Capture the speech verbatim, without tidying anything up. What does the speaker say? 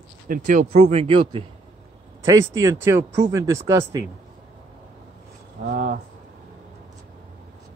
Until proven guilty. Tasty until proven disgusting. Uh.